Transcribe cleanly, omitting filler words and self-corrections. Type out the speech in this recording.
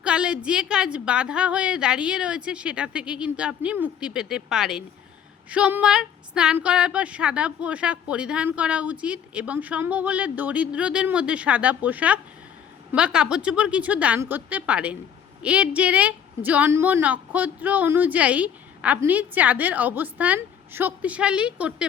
কালে যে কাজ বাধা হয়ে দাঁড়িয়ে রয়েছে সেটা থেকে কিন্তু আপনি মুক্তি পেতে পারেন। সোমবার স্নান করার পর সাদা পোশাক পরিধান করা উচিত এবং সম্ভব হলে দরিদ্রদের মধ্যে সাদা পোশাক বা কাপড় চোপড় কিছু দান করতে পারেন। এর জেরে জন্ম নক্ষত্র অনুযায়ী আপনি চাঁদের অবস্থান শক্তিশালী করতে।